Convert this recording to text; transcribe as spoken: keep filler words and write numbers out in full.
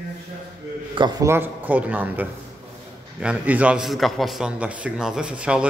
Qapılar kodlandır. Yəni icazəsiz qapı açılanda siqnalizasiya çalır.